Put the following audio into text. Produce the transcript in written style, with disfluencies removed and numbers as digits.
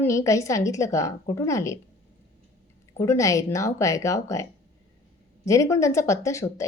काही सांगितलं का? कुठून आलेत, कुठून आहेत, नाव काय, गाव काय, जेणेकरून त्यांचा पत्ता शोधता.